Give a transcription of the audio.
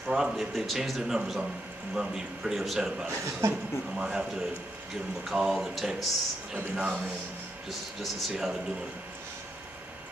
Probably if they change their numbers, I'm going to be pretty upset about it. I might have to give them a call or text every now and then just to see how they're doing.